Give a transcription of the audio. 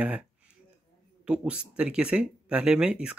है। तो उस तरीके से पहले मैं इसका।